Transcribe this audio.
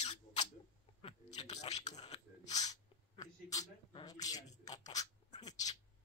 Bir konuydu. Ne güzel söyledi. Teşekkürler, iyi geceler diliyorum.